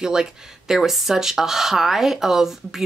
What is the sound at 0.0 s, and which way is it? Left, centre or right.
Speech, centre.